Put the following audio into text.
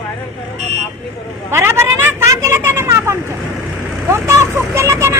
बराबर आहे ना? का केलं त्यानं माफ आमचं? कोणता चूक केलं त्यानं?